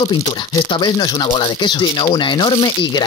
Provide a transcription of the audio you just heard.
Pintura. Esta vez no es una bola de queso, sino una enorme y